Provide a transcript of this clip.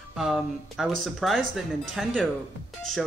I was surprised that Nintendo showed